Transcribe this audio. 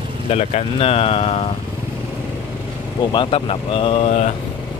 Đây là cảnh buôn bán tấp nập ở.